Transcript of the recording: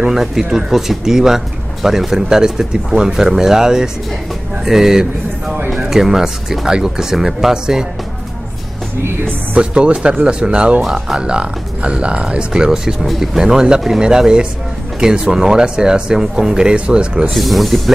Una actitud positiva para enfrentar este tipo de enfermedades. ¿Qué más? Algo que se me pase. Pues todo está relacionado a la esclerosis múltiple, ¿no? Es la primera vez que en Sonora se hace un congreso de esclerosis múltiple.